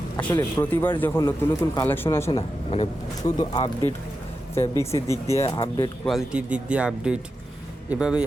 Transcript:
আসলে প্রতিবার যখন নতুন নতুন কালেকশন আসে না, মানে শুধু আপডেট ফ্যাব্রিক্সের দিক দিয়ে আপডেট, কোয়ালিটির দিক দিয়ে আপডেট, এভাবেই।